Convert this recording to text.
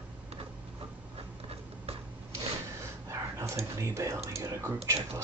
All right, nothing on eBay. Let me go to group checklist.